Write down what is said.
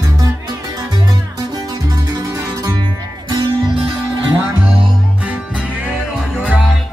Ya no quiero llorar.